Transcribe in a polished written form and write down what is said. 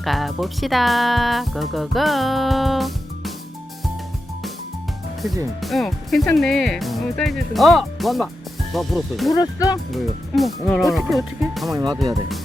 가봅시다. Go go go. 그지? 어, 괜찮네. 어, 사이즈 좋네. 어! 마! 나 물었어, 이거. 물었어? 이거. 어머, 어떻게, 어떻게? 가만히 놔둬야 돼.